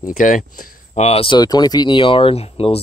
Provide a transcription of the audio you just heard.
Okay, so 20 feet in the yard, little